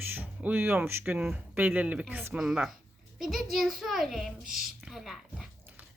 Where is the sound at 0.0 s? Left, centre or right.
Right.